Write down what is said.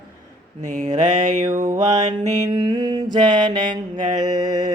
നിറയുവാൻ നിൻ ജനങ്ങൾ.